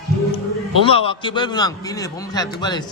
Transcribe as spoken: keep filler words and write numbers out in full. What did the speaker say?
ผมบอกว่าคลิปไว้พี่น้องปีนี้ผมแทบจะไม่ได้